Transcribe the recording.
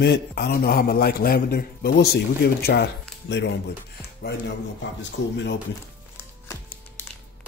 Mint. I don't know how I'm gonna like lavender, but we'll see. We'll give it a try later on. But right now we're gonna pop this cool mint open.